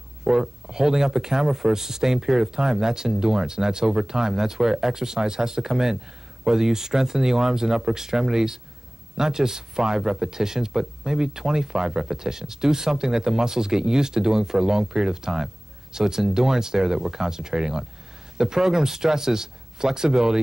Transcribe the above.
Or holding up a camera for a sustained period of time. That's endurance, and that's over time. That's where exercise has to come in. Whether you strengthen the arms and upper extremities, not just 5 repetitions, but maybe 25 repetitions. Do something that the muscles get used to doing for a long period of time. So it's endurance there that we're concentrating on. The program stresses flexibility.